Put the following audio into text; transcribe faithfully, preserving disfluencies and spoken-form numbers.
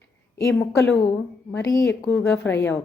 ఈ ముక్కలు మరీ ఎక్కువగా ఫ్రై అవ.